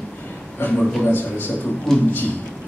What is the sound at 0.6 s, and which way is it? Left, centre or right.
Speech, left.